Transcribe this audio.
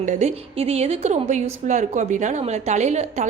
இது எதுக்கு ரொம்ப யூஸ்ஃபுல்லாக இருக்கும் அப்படின்னா, நம்மளை தலையில்.